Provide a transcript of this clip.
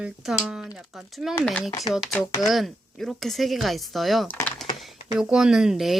일단 약간 투명 매니큐어 쪽은 이렇게 세 개가 있어요. 요거는.